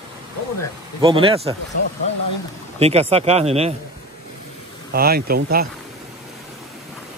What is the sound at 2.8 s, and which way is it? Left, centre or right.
Speech, centre.